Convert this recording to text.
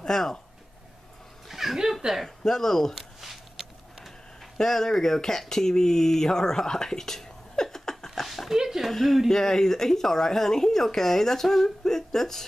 Ow. Get up there. That little. Yeah, there we go. Cat TV. All right. Get your booty. Yeah, he's all right, honey. He's okay. That's why. That's.